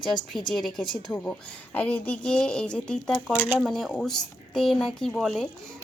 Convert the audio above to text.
Just ভিজিয়ে রেখেছি, ধোবো। আর এদিকে এই যে তিতা করলা, মানে ওস্তে নাকি বলে,